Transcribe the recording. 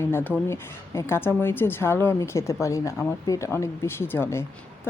না। কাঁচামরিচের ঝালও আমি খেতে পারি না, আমার পেট অনেক বেশি জ্বলে। তো।